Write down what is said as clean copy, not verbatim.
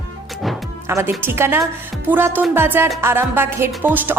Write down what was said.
আমাদের ঠিকানা পুরাতন বাজার, আরামবাগ হেডপোস্ট।